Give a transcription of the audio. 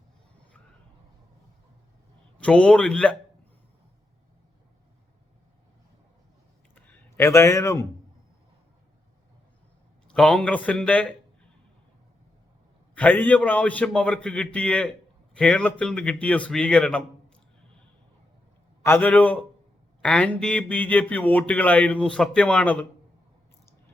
ചോറില്ല. ഏതായാലും കോൺഗ്രസിൻ്റെ കഴിഞ്ഞ പ്രാവശ്യം അവർക്ക് കിട്ടിയ, കേരളത്തിൽ നിന്ന് കിട്ടിയ സ്വീകരണം അതൊരു ആന്റി BJP വോട്ടുകളായിരുന്നു. സത്യമാണത്.